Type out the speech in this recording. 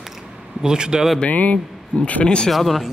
O glúteo dela é bem diferenciado, né?